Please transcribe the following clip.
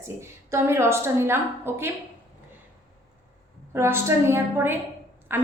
তো আমি রসটা নিলাম, ওকে। রসটা নেওয়ার পরে আমি